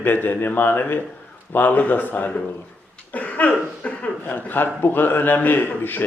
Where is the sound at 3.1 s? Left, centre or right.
Left.